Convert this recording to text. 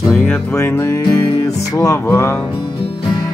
От войны слова.